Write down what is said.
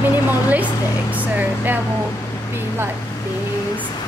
Minimalistic, so there will be like this.